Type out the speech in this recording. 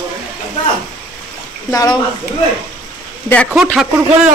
দাঁড়াও, দেখো ঠাকুর ঘরের।